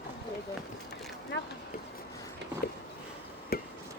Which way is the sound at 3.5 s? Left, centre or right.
Left.